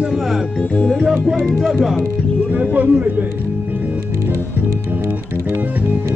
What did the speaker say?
Lɛ kuay dɔdɔr. Run ɛ bɔ run ɛ juey.